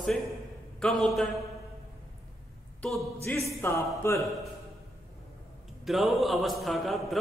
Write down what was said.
से कम होता है। तो जिस ताप पर द्रव अवस्था का द्रव